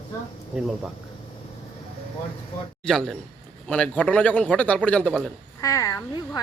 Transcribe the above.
নির্মল bug. জানলেন মানে ঘটনা যখন ঘটে তারপরে জানতে পারলেন? হ্যাঁ, আমি।